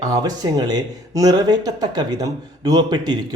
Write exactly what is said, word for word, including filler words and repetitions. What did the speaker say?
ആവശ്യങ്ങളെ നിറവേറ്റത്തക്ക വിധം രൂപപ്പെട്ടിരിക്കുന്നു.